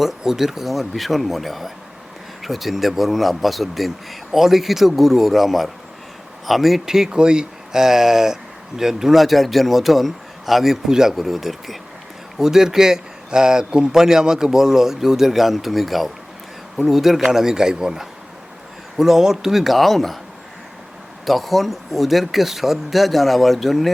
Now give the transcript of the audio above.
ওদের কথা আমার ভীষণ মনে হয়। শচীন দেব বর্মন, আব্বাসউদ্দিন, অলিখিত গুরু ওরা আমার। আমি ঠিক ওই দ্রোণাচার্যের মতন আমি পূজা করি ওদেরকে। ওদেরকে কোম্পানি আমাকে বলল যে ওদের গান তুমি গাও। বলল ওদের গান আমি গাইব না। বললো অমর তুমি গাও না। তখন ওদেরকে শ্রদ্ধা জানাবার জন্যে।